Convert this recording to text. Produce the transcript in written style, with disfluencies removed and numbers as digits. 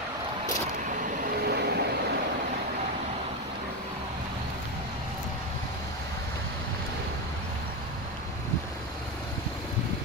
(no speech)